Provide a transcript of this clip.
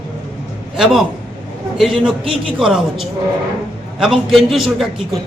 এবং এই জন্য কি কি করা উচিত এবং কেন্দ্রীয় সরকার কি করছে।